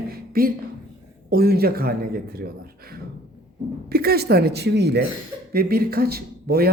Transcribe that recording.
Bir oyuncak haline getiriyorlar. Birkaç tane çiviyle ve birkaç boya.